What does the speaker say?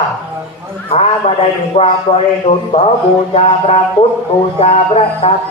หามาได้มีความบริสุทธิ์ ขอบูชาพระพุทธ บูชาพระธรรม